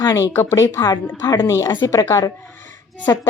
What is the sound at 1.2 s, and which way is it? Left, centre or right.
A woman's voice, left.